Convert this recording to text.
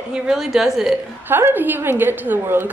He really does it. How did he even get to the World